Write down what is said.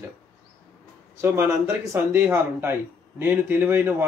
So మనందరికీ సందేహాలు ఉంటాయి, నేను తెలివైన.